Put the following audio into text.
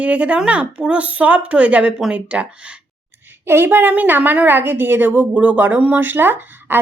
রেখে দাও না, পুরো সফট হয়ে যাবে পনিরটা। এইবার আমি নামানোর আগে দিয়ে দেবো গুঁড়ো গরম মশলা। আর